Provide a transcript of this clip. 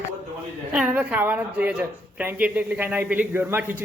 એને તો ખાવાનું જ જોઈએ છે. ફ્રેન્કી એટલી એટલી ખાઈને આવી, પેલી ઘરમાં ખીચડી.